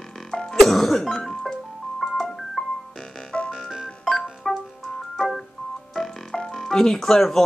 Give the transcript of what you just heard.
You need clairvoyance.